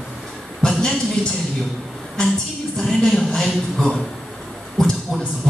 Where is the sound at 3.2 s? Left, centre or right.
Centre.